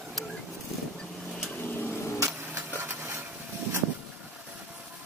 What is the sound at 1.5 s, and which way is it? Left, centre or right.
Vehicle, left.